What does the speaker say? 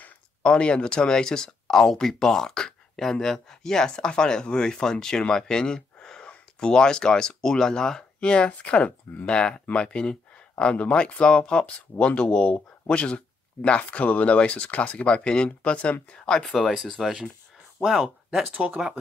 Arnie and the Terminators, I'll Be Back. And yes, I find it a very fun tune in my opinion. The Wise Guys, Ooh La La, yeah, it's kind of meh in my opinion. And the Mike Flower Pops, Wonderwall, which is a naff cover of an Oasis classic in my opinion, but I prefer Oasis version. Well, let's talk about the